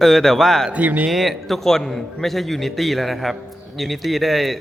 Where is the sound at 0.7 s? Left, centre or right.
Right.